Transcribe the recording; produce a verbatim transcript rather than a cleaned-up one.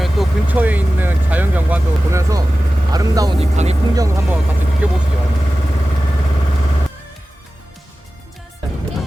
또 근처에 있는 자연경관도 보면서 아름다운 이 강의 풍경을 한번 같이 느껴보시기 바랍니다.